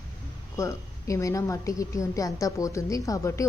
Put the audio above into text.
ఏమైనా మట్టి గిట్టి ఉంటే అంతా పోతుంది కాబట్టి.